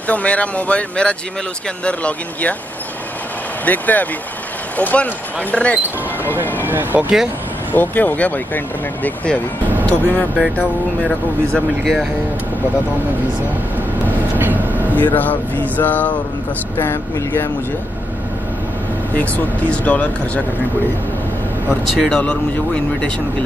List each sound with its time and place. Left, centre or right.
0.0 s speech: centre
3.6 s speech: centre
6.6 s speech: right
7.7 s speech: left
11.1 s speech: centre
14.3 s train: right
15.1 s speech: left
19.1 s speech: centre
21.9 s speech: centre